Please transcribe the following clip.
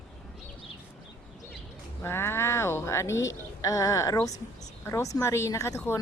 ว้าว อันนี้โรสมารีนะคะทุกคน